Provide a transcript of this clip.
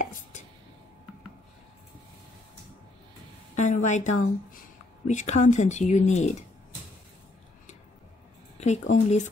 And write down which content you need. Click on this.